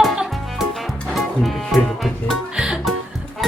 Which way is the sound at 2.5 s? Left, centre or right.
Centre.